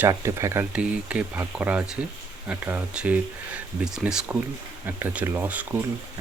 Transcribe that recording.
চারটে ফ্যাকাল্টিকে ভাগ করা আছে। একটা হচ্ছে বিজনেস স্কুল, একটা হচ্ছে ল স্কুল।